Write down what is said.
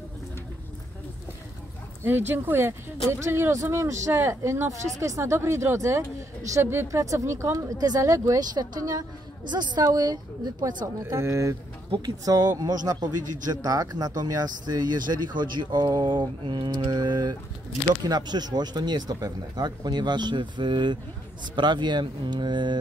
Dziękuję. Czyli rozumiem, że no wszystko jest na dobrej drodze, żeby pracownikom te zaległe świadczenia zostały wypłacone, tak? Póki co można powiedzieć, że tak, natomiast jeżeli chodzi o widoki na przyszłość, to nie jest to pewne, tak? Ponieważ w sprawie